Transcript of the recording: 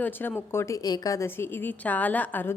వచ్చిన ముక్కోటి ఏకాదశి ఇది చాలా అరుదు.